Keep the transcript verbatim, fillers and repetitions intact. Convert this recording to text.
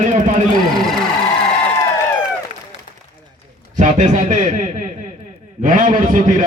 પાડી લઈએ. સાથે સાથે ઘણા વર્ષોથી.